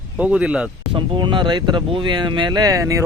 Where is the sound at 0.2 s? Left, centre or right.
Centre.